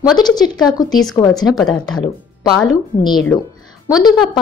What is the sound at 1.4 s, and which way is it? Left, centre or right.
Speech, centre.